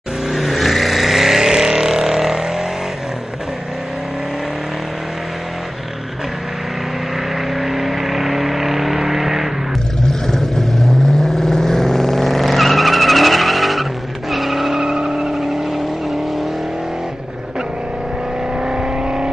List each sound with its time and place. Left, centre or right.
0.3 s vehicle: centre
7.5 s vehicle: centre
18.6 s vehicle: centre